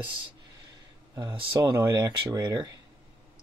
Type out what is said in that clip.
This solenoid actuator.